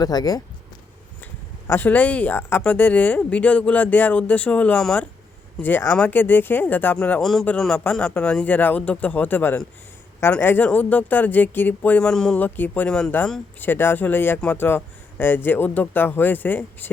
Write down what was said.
থাকে। আসলেই আপনাদের ভিডিওগুলো দেওয়ার উদ্দেশ্য হলো আমার যে আমাকে দেখে যাতে আপনারা অনুপ্রেরণা পান, আপনারা নিজেরা উদ্যোক্তা হতে পারেন। কারণ একজন উদ্যোক্তার যে কী পরিমাণ মূল্য, কী পরিমাণ দাম, সেটা আসলেই একমাত্র যে উদ্যোক্তা হয়েছে।